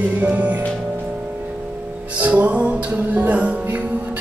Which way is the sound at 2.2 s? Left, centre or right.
Right.